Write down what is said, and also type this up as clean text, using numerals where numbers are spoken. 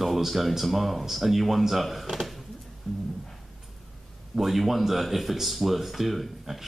Going to Mars. And you wonder, well, you wonder if it's worth doing, actually.